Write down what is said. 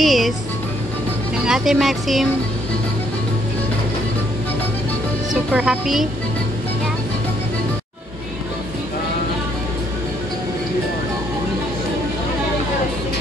Is and Ate Maxime super happy. Yeah.